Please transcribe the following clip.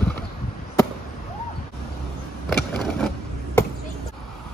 (no speech)